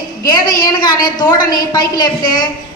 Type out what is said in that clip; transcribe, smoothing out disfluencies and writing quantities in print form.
గేదె ఏనగానే దూడని పైకి లేపితే.